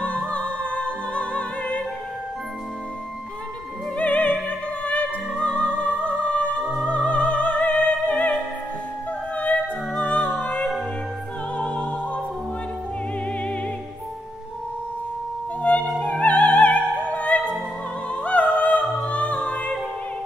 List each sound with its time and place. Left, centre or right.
0.0 s music: left
3.9 s music: left
15.7 s music: left